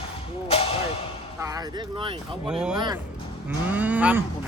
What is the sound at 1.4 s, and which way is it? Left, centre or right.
Speech, centre.